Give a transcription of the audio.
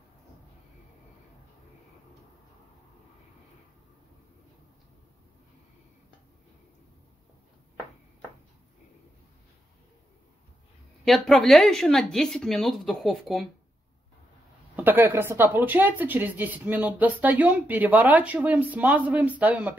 И отправляю еще на 10 минут в духовку. Вот такая красота получается. Через 10 минут достаем, переворачиваем, смазываем, ставим опять.